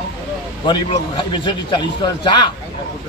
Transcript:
ଗରିବ ଲୋକ ଖାଇବେ ସେଠି 40 ଟଙ୍କା ଚା।